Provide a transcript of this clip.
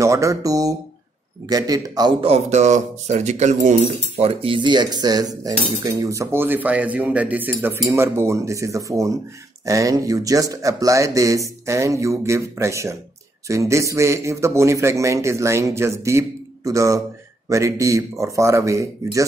Order to get it out of the surgical wound for easy access, then you can use, suppose if I assume that this is the femur bone, this is the phone, and you just apply this and you give pressure. So in this way, if the bony fragment is lying just deep to the very deep or far away, you just